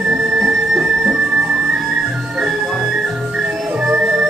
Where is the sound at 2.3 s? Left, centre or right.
Centre.